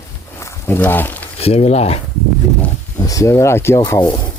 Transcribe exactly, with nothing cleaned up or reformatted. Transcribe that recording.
เพิ่นว่าเสียเวลา เสียเวลาเกี่ยวเขาว